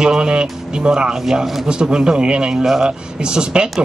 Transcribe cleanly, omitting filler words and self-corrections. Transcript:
Di Moravia. A questo punto mi viene il sospetto.